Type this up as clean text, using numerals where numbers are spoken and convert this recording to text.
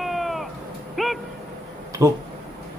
Oh.